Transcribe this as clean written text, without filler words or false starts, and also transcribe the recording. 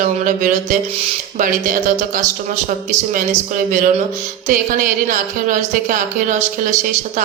আমরা বেরোতে, বাড়িতে এত এত কাস্টমার সব কিছু ম্যানেজ করে বেরোনো। তো এখানে এরিন আখের রস দেখে আখের রস খেলো, সেই সাথে।